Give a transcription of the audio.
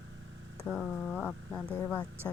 তো আপনাদের বাচ্চা।